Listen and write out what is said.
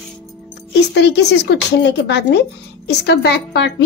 इस तरीके से इसको छीलने के बाद में इसका बैक पार्ट भी।